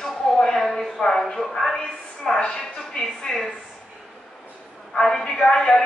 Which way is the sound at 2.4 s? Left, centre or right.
Centre.